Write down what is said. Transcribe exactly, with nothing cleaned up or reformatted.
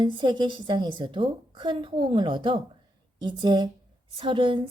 세계 시장에서도 큰 호응을 얻어 이제 서른.